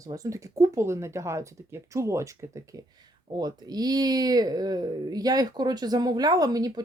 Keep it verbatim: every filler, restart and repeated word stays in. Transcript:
Називаються? Ну, такі куполи надягаються, такі, як чулочки такі. От. І е, я їх, коротше, замовляла, мені.